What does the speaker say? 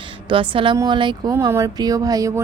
তো আসসালামু আলাইকুম আমার প্রিয় ভাই।